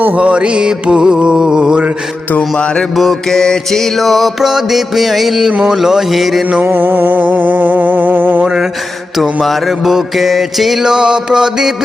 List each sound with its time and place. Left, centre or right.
0.2 s music: right
3.0 s mantra: centre
4.4 s mantra: centre
6.7 s a sound: right
9.4 s mantra: centre
10.8 s mantra: centre